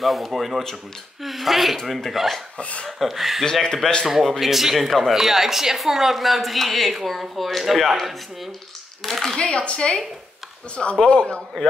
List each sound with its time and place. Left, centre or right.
0.0 s a woman's voice: centre
2.5 s speech: left
3.0 s a woman's voice: centre
3.6 s a man's voice: centre
4.1 s a woman's voice: centre
5.1 s a woman's voice: centre
9.4 s speech: left